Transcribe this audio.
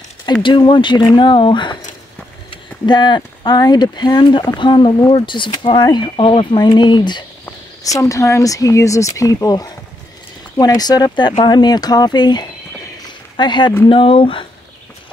I do want you to know that I depend upon the Lord to supply all of my needs. Sometimes He uses people. When I set up that Buy Me a Coffee, I had no